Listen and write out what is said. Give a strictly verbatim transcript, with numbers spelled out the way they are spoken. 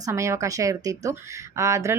ಸಮಯಾವಕಾಶ ಇರ್ತಿತ್ತು. ಅದರಲ್ಲಿ.